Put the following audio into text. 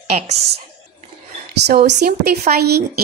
x. So, simplifying